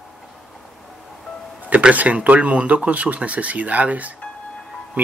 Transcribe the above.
Te presento el mundo con sus necesidades.